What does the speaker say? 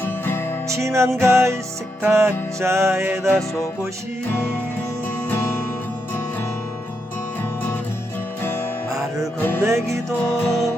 진한 갈색 탁자에 다소곳이 말을 건네기도.